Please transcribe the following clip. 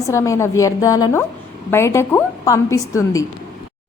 అనవసరమైన వ్యర్థాలను బయటకు పంపిస్తుంది.